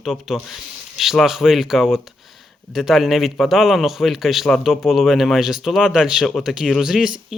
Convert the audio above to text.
Тобто йшла хвилька, от, деталь не відпадала, але хвилька йшла до половини майже стола, далі отакий розріз.